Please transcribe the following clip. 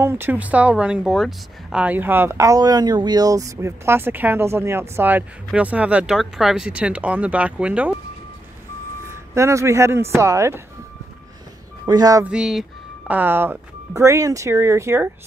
Tube style running boards. You have alloy on your wheels. We have plastic handles on the outside. We also have that dark privacy tint on the back window. Then as we head inside, we have the gray interior here.